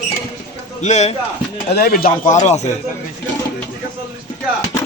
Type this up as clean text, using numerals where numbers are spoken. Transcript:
লে। এই দাম আরো আছে।